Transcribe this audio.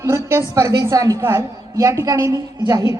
नृत्य स्पर्धेचा निकाल या ठिकाणी मी जाहीर.